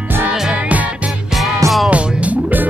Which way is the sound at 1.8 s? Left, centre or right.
Right.